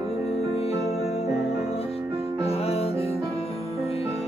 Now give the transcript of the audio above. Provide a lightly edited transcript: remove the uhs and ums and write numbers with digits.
Hallelujah.